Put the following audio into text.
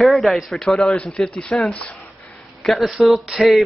Paradise for $12.50. Got this little table.